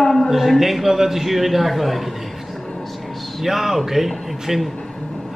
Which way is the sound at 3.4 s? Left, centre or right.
Centre.